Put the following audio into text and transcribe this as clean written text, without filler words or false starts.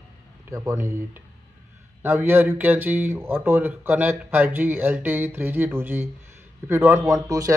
Tap on it. Now here you can see auto connect 5G, LTE, 3G, 2G. If you don't want to set